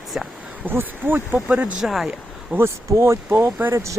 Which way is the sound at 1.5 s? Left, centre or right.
Right.